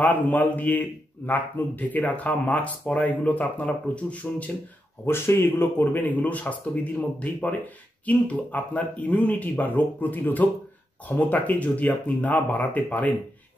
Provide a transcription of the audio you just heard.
রুমাল দিয়ে নাক মুখ ঢেকে রাখা, মাস্ক পরা, এগুলো তো আপনারা প্রচুর শুনছেন, অবশ্যই এগুলো করবেন, এগুলো স্বাস্থ্যবিধির মধ্যেই পড়ে। কিন্তু আপনার ইমিউনিটি বা রোগ প্রতিরোধক ক্ষমতাকে যদি আপনি না বাড়াতে পারেন।